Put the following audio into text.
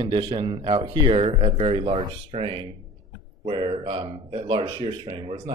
Condition out here at very large strain, where at large shear strain, where it's not